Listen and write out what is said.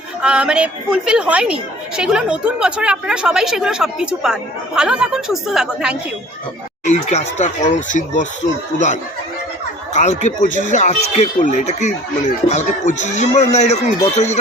মানে ফুলফিল হয়নি, সেগুলো নতুন বছরে আপনারা সবাই সেগুলো সব কিছু পান। ভালো থাকুন, সুস্থ থাকুন। Thank you. এই কাজটা করো, শীত বস্ত্র প্রদান কালকে 25শে, আজকে করলে এটা কি মানে কালকে 25 ডিসেম্বর না এরকম বছরে যেটা?